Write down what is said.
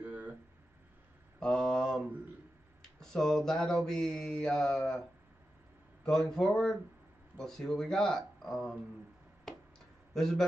So that'll be going forward. We'll see what we got. This has been.